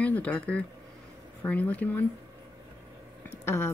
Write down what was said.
The darker ferny looking one.